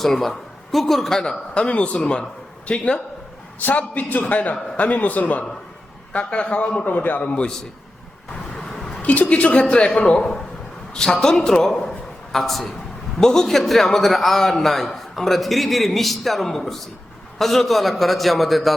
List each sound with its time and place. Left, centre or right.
0.0 s a man's voice: centre; by 3.0 s left
3.7 s a man's voice: left
6.1 s speech: left
6.8 s a man's voice: left
7.2 s speech: left
8.5 s music: centre
9.0 s speech: left
10.9 s a woman's voice: centre